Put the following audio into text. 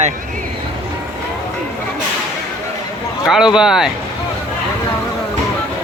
Kalubhai.